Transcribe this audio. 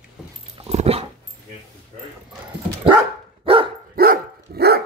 Against Detroit.